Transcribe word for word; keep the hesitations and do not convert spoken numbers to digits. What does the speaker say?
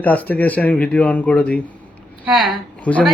কাছ থেকে এসে আমি ভিডিও অন করে দিই। হ্যাঁ। খুঁজে।